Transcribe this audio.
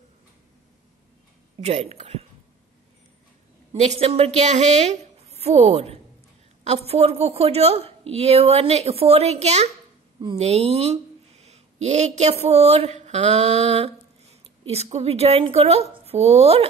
Join करो। Next number क्या है? 4। अब 4 को खोजो, ये 1 है, 4 है क्या? नहीं। ये क्या 4? हाँ, इसको भी ज्वाइन करो, 4।